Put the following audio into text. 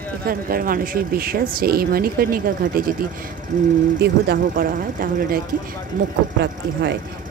এখানকার মানুষের বিশ্বাস যে এই মণিকর্ণিকা ঘাটে যদি দেহ দাহ করা হয় তাহলে নাকি মোক্ষপ্রাপ্তি হয়।